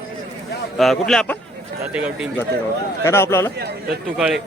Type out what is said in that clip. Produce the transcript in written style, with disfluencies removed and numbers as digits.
कुठले आपण? जातेगाव टीम. काय नाव आपलं? दत्तू काळे.